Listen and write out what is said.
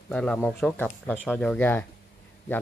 Đây là một số cặp lò xo giò gà.